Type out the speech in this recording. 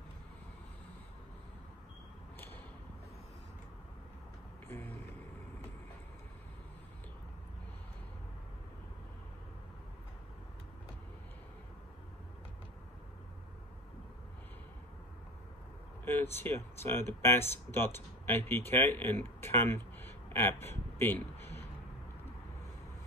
And it's here. So the bas.apk and can app bin.